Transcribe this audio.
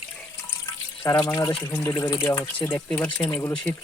সারা বাংলাদেশে home delivery দেওয়া হচ্ছে। দেখতে পাচ্ছেন এগুলো শীত।